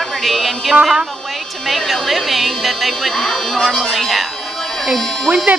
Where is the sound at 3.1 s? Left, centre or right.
Centre.